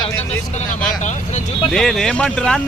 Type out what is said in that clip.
నేనేమంటున్నాను?